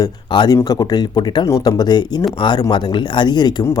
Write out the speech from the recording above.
அதிமுக கூட்டணியில் போட்டியிட்டால் 150. இன்னும் 6 மாதங்களில் அதிகரிக்கும்.